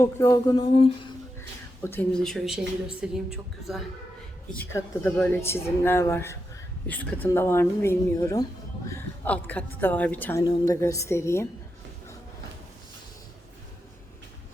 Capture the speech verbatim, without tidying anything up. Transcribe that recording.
Çok yorgunum. Otelimizin şöyle şeyini göstereyim. Çok güzel. İki katta da böyle çizimler var. Üst katında var mı bilmiyorum. Alt katta da var bir tane, onu da göstereyim.